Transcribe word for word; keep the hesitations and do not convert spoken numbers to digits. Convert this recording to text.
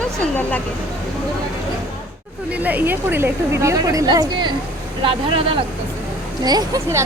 খুব সুন্দর লাগে। তুলিলে ইয়ে করিলে, একটু ভিডিও করিলে। রাধা রাধা লাগতেছে। হ্যাঁ।